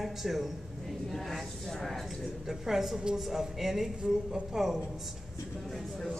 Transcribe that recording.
To the principles of any group opposed.